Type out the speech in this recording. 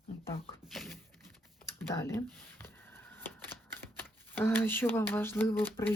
Так. Далі. Що вам важливо при